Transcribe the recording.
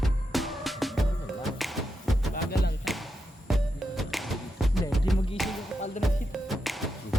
Bagal lang. Hindi mag-isip yung kapaldo na dito.